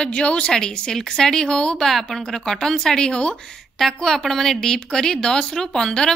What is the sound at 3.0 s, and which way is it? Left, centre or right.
Speech, left.